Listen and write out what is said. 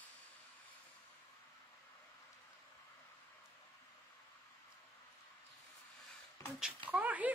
A gente corre.